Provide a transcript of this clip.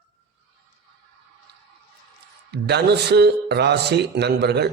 தனுசு ராசி நண்பர்கள்.